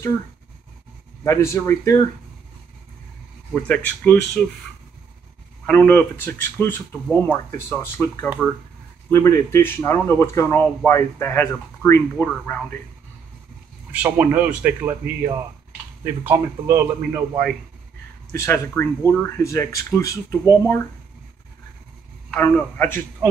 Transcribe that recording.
That is it right there. With exclusive, I don't know if it's exclusive to Walmart, this slipcover limited edition. I don't know what's going on, why that has a green border around it. If someone knows, they could let me leave a comment below. Let me know why this has a green border. Is it exclusive to Walmart? I don't know. I just